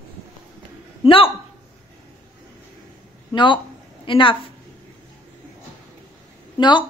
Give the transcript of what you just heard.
No. No. Enough. No.